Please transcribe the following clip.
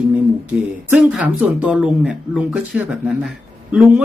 ในหมู่เกย์ซึ่งถามส่วนตัวลุงเนี่ยลุงก็เชื่อแบบนั้นนะลุงว่า